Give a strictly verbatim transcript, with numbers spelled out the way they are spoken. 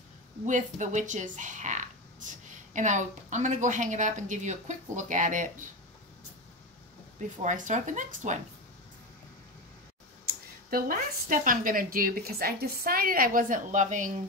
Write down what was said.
with the witch's hat. And I, I'm gonna go hang it up and give you a quick look at it before I start the next one. The last step I'm gonna do, because I decided I wasn't loving